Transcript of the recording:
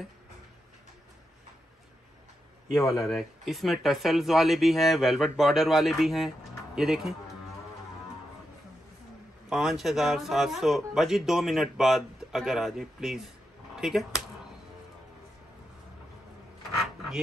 ये वाला रैक, इसमें टसल्स वाले भी हैं, वेलवेट बॉर्डर वाले भी हैं। ये देखें 5700। बाजी 2 मिनट बाद अगर आ जाए प्लीज़, ठीक है। ये।